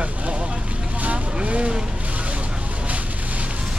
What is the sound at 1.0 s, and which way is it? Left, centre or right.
Vehicle, right.